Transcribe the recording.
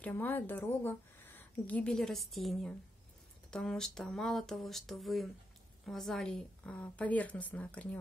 Прямая дорога к гибели растения, потому что мало того, что вы у азалий поверхностная корневая.